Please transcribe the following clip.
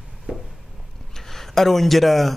Arongera.